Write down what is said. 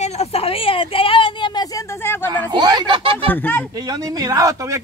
Lo sabía, desde allá venía meciéndose cuando recién. Y yo ni miraba todavía.